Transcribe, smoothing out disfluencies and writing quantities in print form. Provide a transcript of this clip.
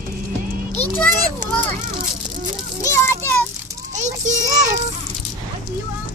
Each one is mine. The other. Thank you.